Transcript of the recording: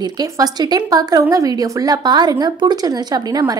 இருக்கேன். First time பார்க்குறவங்க video ஃபுல்லாக பாருங்கள். பிடிச்சிருந்துச்சு அப்படின்னா.